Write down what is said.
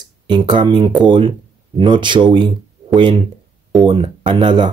Incoming call not showing when on another.